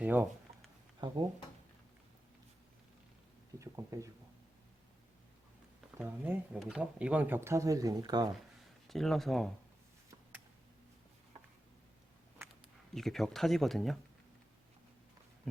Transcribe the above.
하고 피 조금 빼주고, 그 다음에 여기서 이건 벽 타서 해도 되니까 찔러서 이게 벽 타지거든요.